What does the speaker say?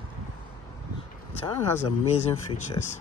Town has amazing features.